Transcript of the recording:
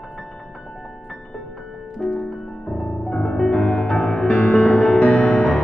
(no speech)